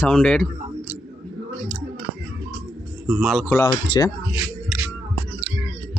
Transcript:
সাউন্ডের মাল খোলা হচ্ছে।